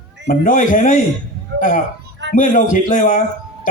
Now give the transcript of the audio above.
มันด้อยแค่ไหนนะครับ เมื่อเราคิดเลยว่า